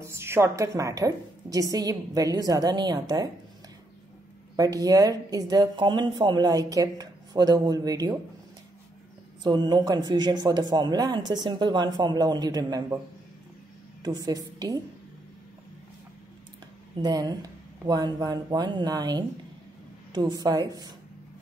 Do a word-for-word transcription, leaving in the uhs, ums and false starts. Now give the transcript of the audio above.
Shortcut method, जिससे ये value ज़्यादा नहीं आता है। But here is the common formula I kept for the whole video, so no confusion for the formula, and it's a simple one formula only, remember. two fifty, then one one one nine two five.